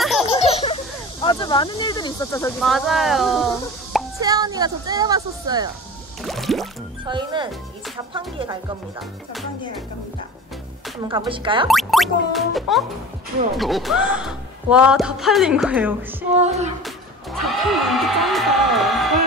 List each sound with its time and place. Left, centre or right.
0.3 s baby laughter: centre
1.2 s speech: centre
4.2 s speech: centre
6.2 s a man's voice: centre
7.1 s speech: centre
11.0 s speech: centre
11.6 s a man's voice: centre
16.3 s music: centre
16.8 s speech: centre